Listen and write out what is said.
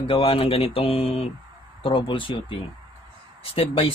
Gawa ng ganitong troubleshooting. Step by